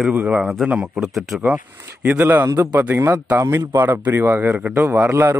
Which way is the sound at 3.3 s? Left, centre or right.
Right.